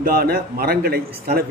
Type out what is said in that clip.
உண்டான மரங்களை ஸ்தல.